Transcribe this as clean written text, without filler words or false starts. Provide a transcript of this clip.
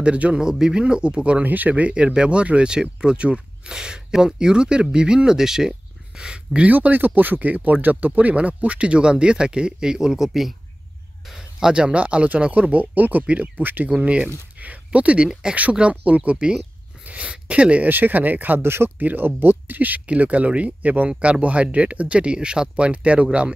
জন্য বিভিন্ন উপকরণ হিসেবে এর ব্যবহার রয়েছে প্রচুর এবং ইউরোপের বিভিন্ন দেশে গৃহপালিত পশুকে পর্যাপ্ত পরিমাণ পুষ্টি যোগান দিয়ে থাকে এই ওলকপি। আজ আমরা আলোচনা করব ওলকপির পুষ্টিগুণ নিয়ে। প্রতিদিন 100 গ্রাম ওলকপি খেলে সেখানে খাদ্য শক্তির 32 কিলো ক্যালোরি এবং কার্বোহাইড্রেট যেটি 7.13 গ্রাম।